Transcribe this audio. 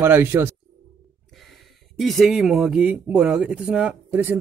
Maravilloso. Y seguimos aquí. Bueno, esta es una presentación.